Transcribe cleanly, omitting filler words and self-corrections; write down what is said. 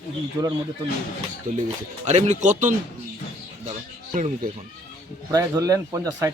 জলের মধ্যে তলিয়ে গেছে। তলিয়ে গেছে। আর এমনি কত, দাঁড়াও, মুখে এখন প্রায় ধরলেন 50-60।